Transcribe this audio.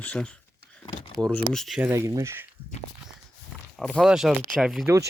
Arkadaşlar horozumuz tüye de girmiş. Arkadaşlar video.